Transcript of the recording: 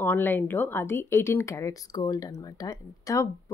ఆన్లైన్లో. అది 18 carats gold అనమాట. ఎంత